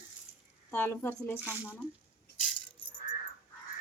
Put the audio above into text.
తాలింపు ఖర్చులు వేసుకుంటున్నాను.